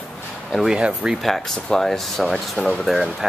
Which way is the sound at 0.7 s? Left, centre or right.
Centre.